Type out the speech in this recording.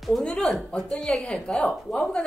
오늘은 어떤 이야기 할까요? What we're gonna